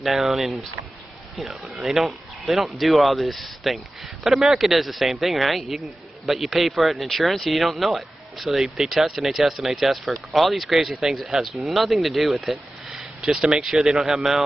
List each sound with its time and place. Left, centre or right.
0.0 s speech: centre